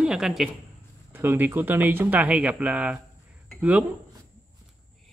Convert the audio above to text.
Nha các anh chị. Thường thì Kutani chúng ta hay gặp là gốm.